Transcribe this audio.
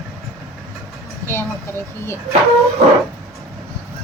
Okay, makarehiye.